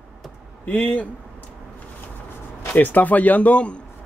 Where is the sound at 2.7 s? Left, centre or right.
Left.